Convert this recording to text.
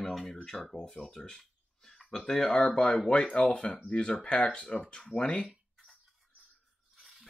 Millimeter charcoal filters. But they are by White Elephant. These are packs of 20.